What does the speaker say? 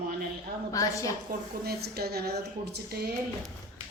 മോനല്ല ആ മുത്താറി കൊടുക്കുമെന്ന് വെച്ചിട്ടാ ഞാനത് കുടിച്ചിട്ടേ ഇല്ല.